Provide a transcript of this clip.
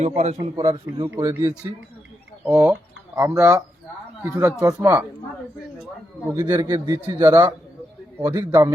Operation করার সুযোগ করে দিয়েছি ও আমরা কিছুটা চশমা রোগীদেরকে দিচ্ছি যারা অধিক দামে।